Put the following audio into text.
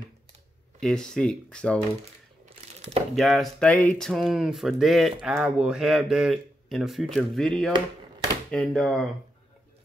It's sick. So guys, stay tuned for that. I will have that in a future video. And